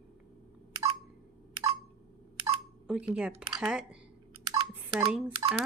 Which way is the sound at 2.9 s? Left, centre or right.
Centre.